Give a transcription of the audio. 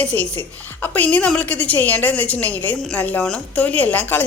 Size. അപ്പോൾ ഇനി നമ്മൾക്കിത് ചെയ്യേണ്ടതെന്ന് വെച്ചിട്ടുണ്ടെങ്കിൽ നല്ലോണം തൊലിയെല്ലാം കളഞ്ഞു.